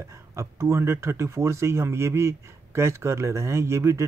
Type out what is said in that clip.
अब 234 से ही हम ये भी कैच कर ले रहे हैं, ये भी।